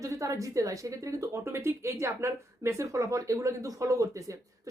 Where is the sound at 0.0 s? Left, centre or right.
Right.